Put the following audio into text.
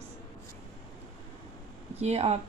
ये आप।